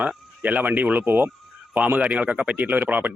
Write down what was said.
എല്ലാ വണ്ടിയും ഉള്ളിൽ പോവും. ഫാം കാര്യങ്ങൾക്കൊക്കെ പറ്റിയിട്ടുള്ള ഒരു പ്രോപ്പർട്ടി.